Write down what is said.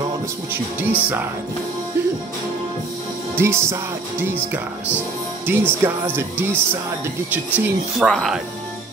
That's what you decide. Decide these guys. These guys that decide to get your team fried.